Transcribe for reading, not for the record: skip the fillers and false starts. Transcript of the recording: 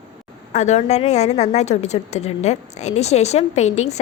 അതുകൊണ്ട് തന്നെ ഞാൻ നന്നായിട്ട് ഒട്ടിച്ചു കൊടുത്തിട്ടുണ്ട്. അതിന് ശേഷം പെയിൻറ്റിങ്.